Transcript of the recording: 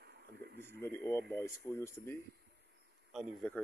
And this is where the old boys' school used to be, and the vicar.